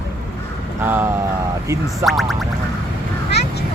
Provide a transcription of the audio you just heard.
กินซ่านะฮะ